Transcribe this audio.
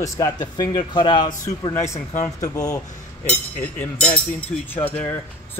It's got the finger cut out, super nice and comfortable. It embeds into each other.